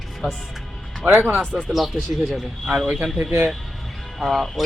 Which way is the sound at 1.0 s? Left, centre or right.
Right.